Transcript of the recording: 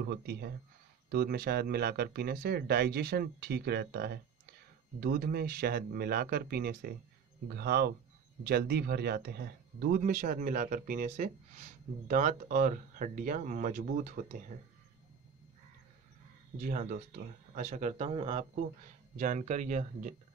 होती है। दूध में शहद मिलाकर पीने से डाइजेशन ठीक रहता है। दूध में शहद मिलाकर पीने से घाव जल्दी भर जाते हैं। दूध में शहद मिलाकर पीने से दांत और हड्डियां मजबूत होते हैं। जी हाँ दोस्तों, आशा करता हूँ आपको जानकर यह।